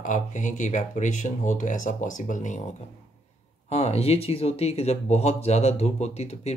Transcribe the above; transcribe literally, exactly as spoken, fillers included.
आप कहें कि इवेपोरेशन हो तो ऐसा पॉसिबल नहीं होगा। हाँ, ये चीज़ होती है कि जब बहुत ज़्यादा धूप होती तो फिर।